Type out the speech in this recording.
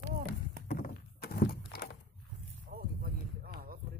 Oh, lagi.